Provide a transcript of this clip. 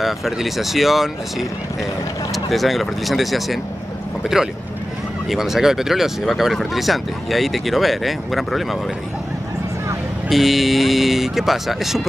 Fertilización, es decir, ustedes saben que los fertilizantes se hacen con petróleo. Y cuando se acabe el petróleo se va a acabar el fertilizante. Y ahí te quiero ver, ¿eh? Un gran problema va a haber ahí. ¿Y qué pasa? Es un